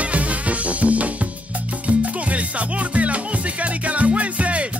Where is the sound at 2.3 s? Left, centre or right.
Right.